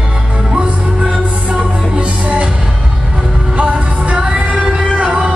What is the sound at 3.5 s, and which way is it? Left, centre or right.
Music, right.